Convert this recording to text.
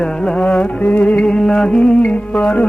জ্বালাতে নাহি পারো।